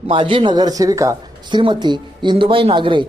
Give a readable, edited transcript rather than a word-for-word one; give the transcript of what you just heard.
माजी नगरसेविका श्रीमती इंदुबाई नागरे.